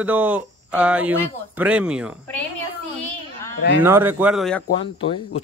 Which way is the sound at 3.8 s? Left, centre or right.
Centre.